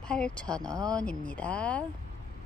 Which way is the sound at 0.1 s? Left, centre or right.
Centre.